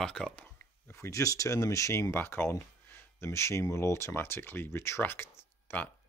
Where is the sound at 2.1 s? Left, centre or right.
Left.